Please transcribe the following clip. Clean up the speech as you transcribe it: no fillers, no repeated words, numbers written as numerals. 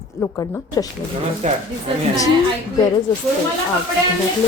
लोकांना चष्मे दिले. जी गरज असते आज घरातले.